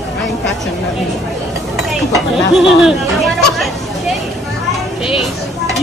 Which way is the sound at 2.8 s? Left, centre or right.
Centre.